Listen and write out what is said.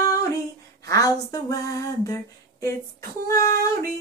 Howdy, how's the weather? It's cloudy.